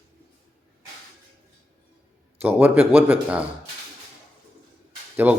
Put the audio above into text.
तो वर फेक, वर फेक. हां, ते बघ.